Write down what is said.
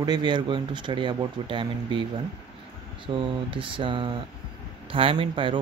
Today we are going to study about vitamin B1. So this thiamine.